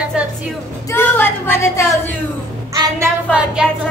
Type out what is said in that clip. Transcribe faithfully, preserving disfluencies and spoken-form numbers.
Tells you. Do what the weather tells you. And never forget.